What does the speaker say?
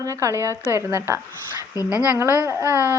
കളിയാക്കുമായിരുന്നു കേട്ടോ. പിന്നെ ഞങ്ങൾ.